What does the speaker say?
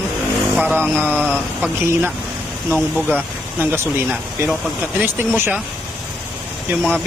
Parang paghina ng buga ng gasolina. Pero pag tinesting mo siya, yung mga